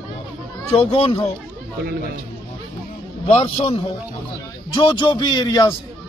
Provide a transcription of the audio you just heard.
चौगोन हो, वारसोन हो, जो जो भी एरियाज।